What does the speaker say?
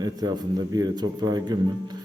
Etrafında bir yere toprağa gömün.